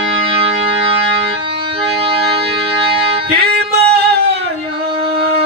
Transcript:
কি মায়া।